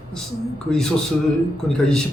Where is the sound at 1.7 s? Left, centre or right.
Centre.